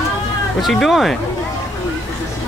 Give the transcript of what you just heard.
What you doing?